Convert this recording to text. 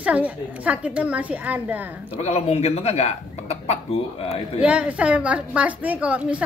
Sakitnya masih ada. Tapi kalau mungkin itu kan nggak tepat, Bu. Nah, itu ya. Ya, saya pasti kalau misalnya.